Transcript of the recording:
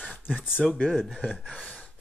It's so good.